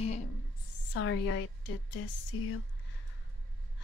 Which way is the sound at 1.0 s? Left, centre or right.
Left.